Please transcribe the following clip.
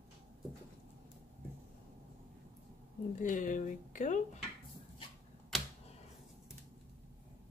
There we go.